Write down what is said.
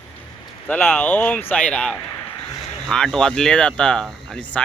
चला, ओम साईराम. 8 वाजले आता आणि.